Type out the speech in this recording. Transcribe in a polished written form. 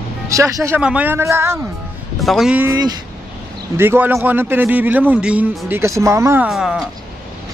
Siya, siya, siya, mamaya na lang. At ako hindi ko alam kung anong pinabibili mo. Hindi ka sumama.